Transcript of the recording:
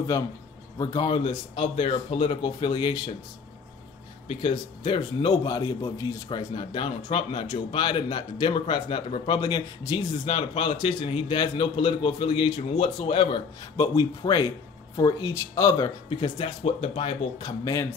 Them regardless of their political affiliations. Because there's nobody above Jesus Christ. Not Donald Trump, not Joe Biden, not the Democrats, not the Republican. Jesus is not a politician. He has no political affiliation whatsoever. But we pray for each other because that's what the Bible commands.